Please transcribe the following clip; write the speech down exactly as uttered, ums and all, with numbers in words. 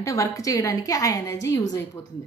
అంటే వర్క్ చేయడానికి ఆ ఎనర్జీ యూజ్ అయిపోతుంది.